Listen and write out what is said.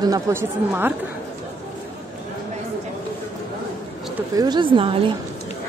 На площадь Сен-Марка, чтобы вы уже знали.